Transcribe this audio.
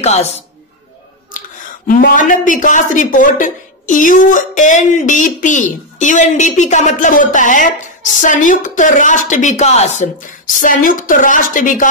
विकास, मानव विकास report UNDP, UNDP का मतलब होता है संयुक्त राष्ट्र विकास, संयुक्त राष्ट्र विकास।